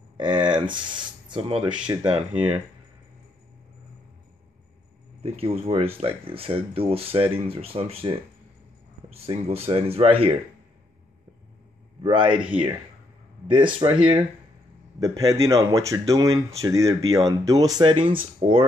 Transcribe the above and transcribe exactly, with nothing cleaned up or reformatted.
And some other shit down here. I think it was where it's like it said dual settings or some shit. Or single settings right here. Right here. This right here, depending on what you're doing, should either be on dual settings or